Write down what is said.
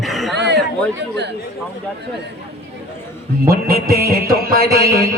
মনেতে তোমারে।